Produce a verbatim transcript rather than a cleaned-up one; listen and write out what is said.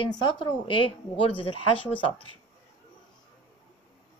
سطر وإيه وغرزة الحشو سطر.